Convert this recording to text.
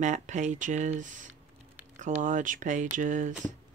Map pages, collage pages.